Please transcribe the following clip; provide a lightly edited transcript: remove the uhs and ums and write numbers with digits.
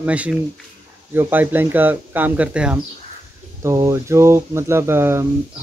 Machine जो pipeline का काम करते हैं हम, तो जो मतलब।